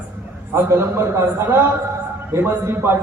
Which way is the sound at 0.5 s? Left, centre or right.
Right.